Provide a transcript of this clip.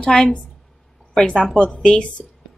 Sometimes, for example, this